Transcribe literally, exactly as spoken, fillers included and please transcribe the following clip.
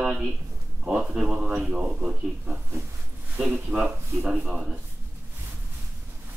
側にお忘れ物ないようご注意ください。出口は左側です。